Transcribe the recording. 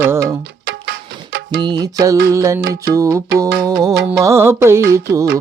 నీ చల్లని చూపు మాపై.